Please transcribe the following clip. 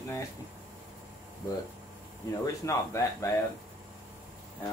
Nasty, but you know, it's not that bad.